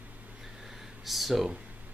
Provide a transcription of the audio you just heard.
So.